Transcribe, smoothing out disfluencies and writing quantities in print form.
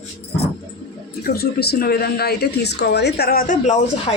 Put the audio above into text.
ఇక్కడ చూపిస్తున్న విధంగా అయితే తీసుకోవాలి. తర్వాత బ్లౌజ్.